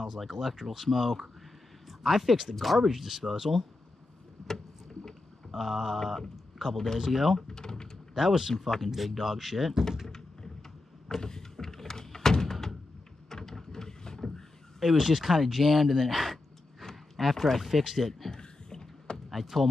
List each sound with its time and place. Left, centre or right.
0.0 s speech: centre
5.5 s a sound: centre
5.9 s speech: centre
7.3 s speech: centre
8.1 s speech: centre
10.0 s a sound: centre
11.1 s door: centre
13.3 s a sound: centre
14.8 s speech: centre
16.9 s a sound: centre
17.6 s speech: centre
18.3 s rowboat: centre
19.3 s speech: centre